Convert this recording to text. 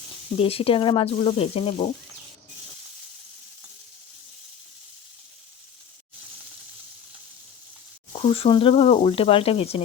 দেশি ট্যাংরা মাছগুলো ভেজে নেব। খুব সুন্দরভাবে উল্টে পাল্টে ভেজে নেব।